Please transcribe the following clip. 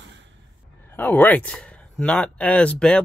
All right, not as bad.